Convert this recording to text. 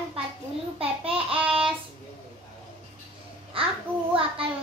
40 pps. Aku akan.